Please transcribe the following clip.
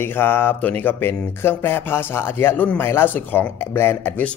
ดีครับ ตัวนี้ก็เป็นเครื่องแปลภาษาอัจฉริยะรุ่นใหม่ล่าสุดของแบรนด์ Adviso.